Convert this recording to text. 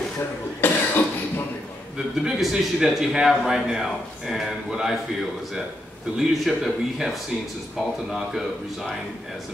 The biggest issue that you have right now, and what I feel, is that the leadership that we have seen since Paul Tanaka resigned as the